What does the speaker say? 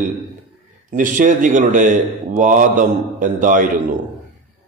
നിഷേധികളുടെ വാദം എന്തായിരുന്നു?